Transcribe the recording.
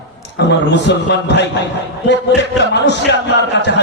আমার মুসলমান ভাই, প্রত্যেকটা মানুষকে আল্লাহর কাছে।